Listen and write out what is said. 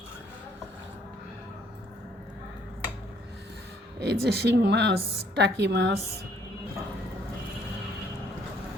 এই যে শিং মাছ, টাকি মাছ।